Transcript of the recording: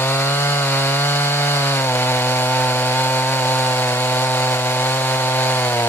(no speech)